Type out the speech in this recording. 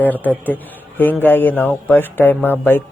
ಇರ್ತೈತಿ. ಹಿಂಗಾಗಿ ನಾವು first time bike.